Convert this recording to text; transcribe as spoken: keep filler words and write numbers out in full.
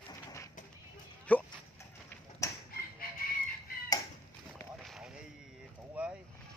Xuống. Bỏ điện thoại đi phụ ơi.